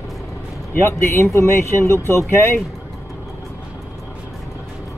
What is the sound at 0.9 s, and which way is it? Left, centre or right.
Speech, left.